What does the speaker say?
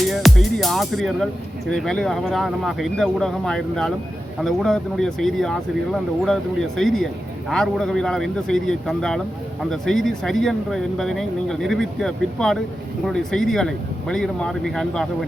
செய்தி ஆசிரியர்கள் இதை வலு அவதானமாக எந்த ஊடகமாக இருந்தாலும் அந்த ஊடகத்தினுடைய செய்தி ஆசிரியர்கள் அந்த ஊடகத்தினுடைய செய்தியை யார் ஊடகவியலாளர் எந்த செய்தியை தந்தாலும் அந்த செய்தி சரியென்ற என்பதனை நீங்கள் நிரூபித்த பிற்பாடு உங்களுடைய செய்திகளை வெளியிடுமாறு மிக அன்பாக.